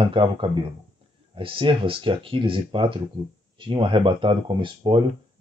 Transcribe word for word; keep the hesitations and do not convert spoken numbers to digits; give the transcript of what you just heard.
Arrancava o cabelo. As cervas que Aquiles e Pátroclo tinham arrebatado como espólio.